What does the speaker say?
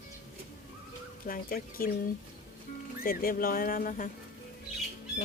หลังจากกิน เสร็จเรียบร้อยแล้วนะคะ